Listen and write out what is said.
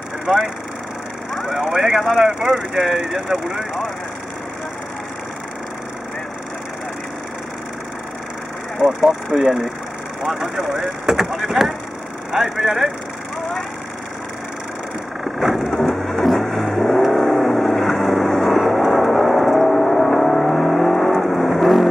Sylvain? On va y attendre un peu, vu qu'ils viennent de rouler. Bon, je pense que tu peux y aller. Ouais, ok, ouais. On est prêt? Hey, il peut y aller?